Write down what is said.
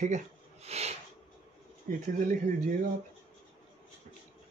ठीक है, ये चीज़ें लिख लीजिएगा आप।